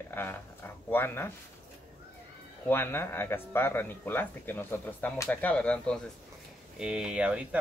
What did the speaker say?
A Juana, a Gaspar, a Nicolás, de que nosotros estamos acá, ¿verdad? Entonces, ahorita.